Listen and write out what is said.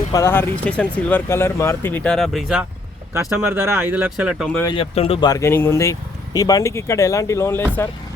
16 registration, silver colour Maruti Vitara Brezza. Customer ధర 5,90,000 చెప్తుండు, bargaining ఉంది. ఈ బండికి ఇక్కడ ఎలాంటి లోన్ లేదు సార్.